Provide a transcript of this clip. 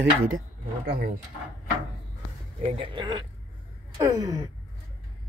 হয়েছে এটা? ওটা হয়েছে। এইটা।